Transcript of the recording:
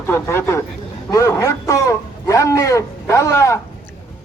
ಅಂತ ಹೇಳ್ತೀವಿ. ನೀವು ಹಿಟ್ಟು, ಎಣ್ಣೆ, ಬೆಲ್ಲ.